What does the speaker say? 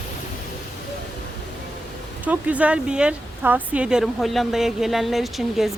Çok güzel bir yer. Tavsiye ederim Hollanda'ya gelenler için.